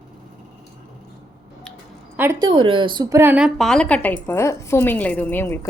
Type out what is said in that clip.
அடுத்து ஒரு சூப்பரான பாலக்காய் டைப்பு ஃபோமிங்கில் இதுவுமே உங்களுக்கு.